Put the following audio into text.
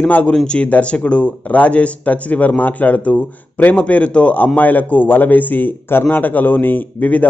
cinema గురించి దర్శకుడు Rajesh touch river మాట్లాడుతూ, ప్రేమ పేరుతో అమ్మాయిలకు వలవేసి కర్ణాటకలోని వివిధ